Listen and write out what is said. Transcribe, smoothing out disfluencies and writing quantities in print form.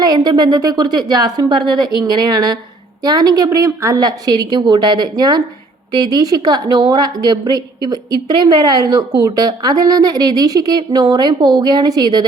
എന്റെ ബന്ധത്തെക്കുറിച്ച് ജാസ്മിൻ പറഞ്ഞത് ഇങ്ങനെയാണ്: ഞാനും ഗബ്രിയും അല്ല ശരിക്കും കൂട്ടായത്. ഞാൻ, രതീഷിക്ക, നോറ, ഗബ്രി ഇത്രയും പേരായിരുന്നു കൂട്ട്. അതിൽ നിന്ന് രതീഷിക്കയും നോറയും പോവുകയാണ് ചെയ്തത്.